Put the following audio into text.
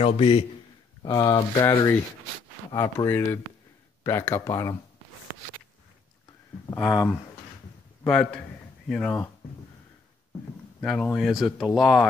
There'll be battery operated backup on them. But, you know, not only is it the law,